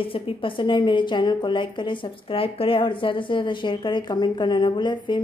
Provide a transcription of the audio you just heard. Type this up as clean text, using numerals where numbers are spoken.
Recipe पसंद आई मेरे channel को लाइक करें, सब्सक्राइब करें और ज़्यादा से ज़्यादा शेयर करें, कमेंट करना ना भूलें। फिर।